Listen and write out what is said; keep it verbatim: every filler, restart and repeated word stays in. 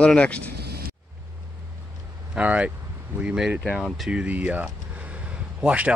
On to the next. All right, we made it down to the uh, washed out.